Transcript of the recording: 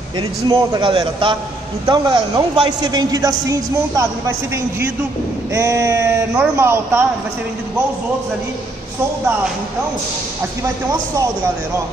Ele desmonta, galera, tá? Então, galera, não vai ser vendido assim desmontado. Ele vai ser vendido normal, tá? Ele vai ser vendido igual os outros ali, soldado. Então, aqui vai ter uma solda, galera, ó.